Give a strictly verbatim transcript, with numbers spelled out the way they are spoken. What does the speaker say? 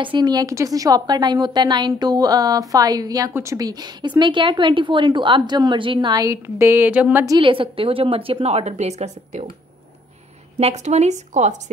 ऐसे नहीं है कि जैसे शॉप का टाइम होता है nine to five या कुछ भी। इसमें क्या है, twenty four into आप जब मर्जी, नाइट, डे, जब मर्जी ले सकते हो, जब मर्जी अपना ऑर्डर प्लेस कर सकते हो। Next one is cost.